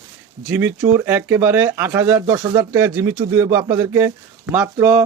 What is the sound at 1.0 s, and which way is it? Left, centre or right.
Speech, right.